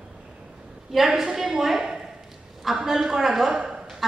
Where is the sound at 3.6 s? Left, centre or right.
Centre.